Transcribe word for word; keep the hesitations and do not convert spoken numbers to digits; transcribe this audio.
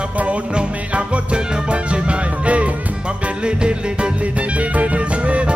About now me, I go tell you about Jimmy. Hey, Bambi lady, lady, lady, lady, this way.